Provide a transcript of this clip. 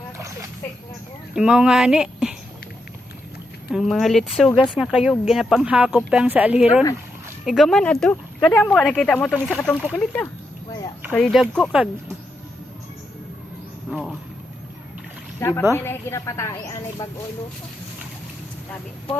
Imaw ngani. Ang mga litsugas nga kayog, ginapanghakop lang sa alihiron. Igaman ato. Kada mo nakita mo tong isa ka tumpok dito. Wala. Kalidag ko kag. Oo. Diba? Dapat nila ginapatae anay bag-o iluto. Tabi po.